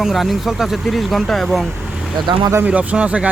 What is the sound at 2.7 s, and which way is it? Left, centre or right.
Speech, centre.